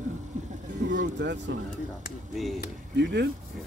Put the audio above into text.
Who wrote that song? Me. You did?